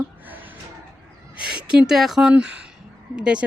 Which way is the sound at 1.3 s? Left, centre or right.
Centre.